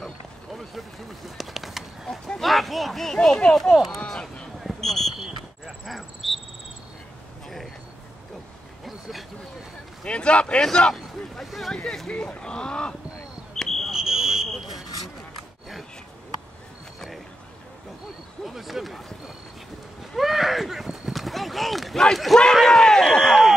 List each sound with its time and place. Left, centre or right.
0.5 s a sound: centre
2.4 s speech: centre
4.0 s a sound: centre
4.7 s basketball bounce: centre
5.9 s cricket: centre
7.4 s vehicle: centre
10.0 s a man's voice: left
12.1 s speech: left
13.6 s smoke detector: centre
13.9 s fire alarm: centre
18.4 s a sound: centre
21.9 s speech: centre